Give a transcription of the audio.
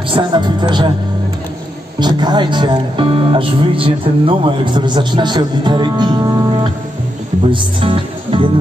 Pisałem na Twitterze, czekajcie, aż wyjdzie ten numer, który zaczyna się od litery I, bo jest jednym